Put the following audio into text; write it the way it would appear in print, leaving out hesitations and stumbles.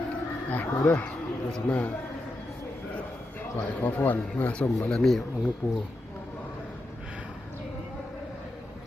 อ่ะมาเด้อมาสิมา ไหว้ขอพรมาส้มบารมีองค์หลวงปู่